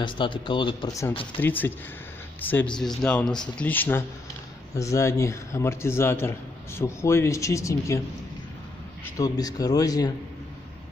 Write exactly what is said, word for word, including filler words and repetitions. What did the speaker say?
Остаток колодок процентов тридцать. Цепь звезда у нас отлично. Задний амортизатор сухой, весь чистенький. Шток без коррозии.